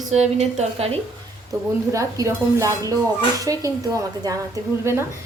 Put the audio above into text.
সয়াবিনের তরকারি। তো বন্ধুরা, কীরকম লাগলো অবশ্যই কিন্তু আমাকে জানাতে ভুলবে না।